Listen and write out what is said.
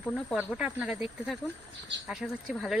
সম্পূর্ণ পর্বটা আপনারা দেখতে থাকুন, আশা করছি ভালো।